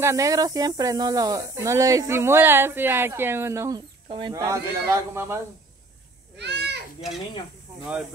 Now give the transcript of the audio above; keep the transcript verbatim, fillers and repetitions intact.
Negro siempre no lo, no lo disimula, así aquí en unos comentarios. No, se le va con mamá. El día del niño. No, el